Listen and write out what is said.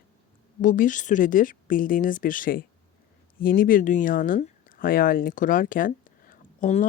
Bu bir süredir bildiğiniz bir şey. Yeni bir dünyanın hayalini kurarken.